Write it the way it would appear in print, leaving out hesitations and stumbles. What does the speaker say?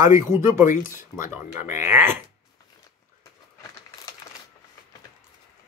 Aricut Pritz, Madonna mia.